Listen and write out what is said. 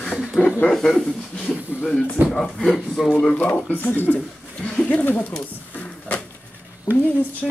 Вже і цікаво, заулыбалась. Смотрите, первый вопрос. У меня есть